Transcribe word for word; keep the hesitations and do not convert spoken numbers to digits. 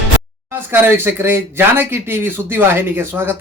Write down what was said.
ನಮಸ್ಕಾರ ವೀಕ್ಷಕರೇ, ಜಾನಕಿ ಟಿವಿ ಸುದ್ದಿವಾಹಿನಿಗೆ ಸ್ವಾಗತ.